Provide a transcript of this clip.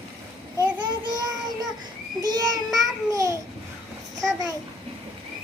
এটা দিয়ে হলো বিয়ের মাপ নেই সবাই।